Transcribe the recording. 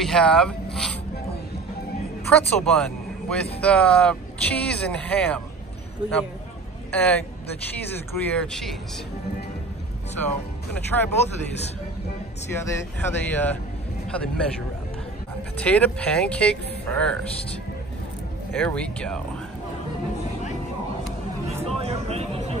We have pretzel bun with cheese and ham. Now, and the cheese is Gruyere cheese. So I'm gonna try both of these. See how they measure up. Potato pancake first. There we go.